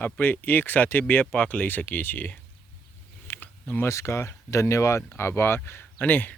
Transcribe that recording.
આપણે એક સાથે બે પાક લઈ શકીએ છીએ. નમસ્કાર, ધન્યવાદ, આભાર. અને.